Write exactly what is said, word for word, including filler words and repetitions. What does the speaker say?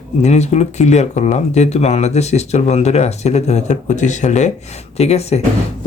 জিনিসগুলো ক্লিয়ার করলাম, যেহেতু বাংলাদেশ স্থলবন্দরে আসছিল দু হাজার পঁচিশ সালে, ঠিক আছে।